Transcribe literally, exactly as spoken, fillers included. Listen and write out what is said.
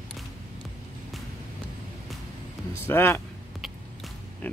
That's that. And